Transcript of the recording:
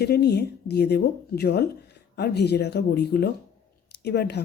চেড়ে নিয়ে দিয়ে দেব জল আর ভেজে রাখা বড়িগুলো। এবার।